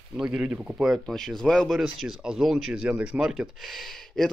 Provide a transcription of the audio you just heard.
Многие люди покупают у нас через Wildberries, через Озон, через Яндекс.Маркет. Это